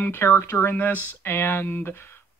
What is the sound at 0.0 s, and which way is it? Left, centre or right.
Speech, left.